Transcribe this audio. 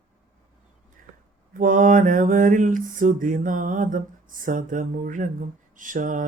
വാനവരിൽ സ്തുതിനാദം സദമുഴങ്ങും.